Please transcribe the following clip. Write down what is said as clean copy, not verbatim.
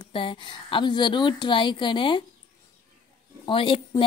है। आप ज़रूर ट्राई करें। और एक।